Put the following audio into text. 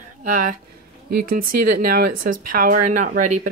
You can see that now it says power and not ready, but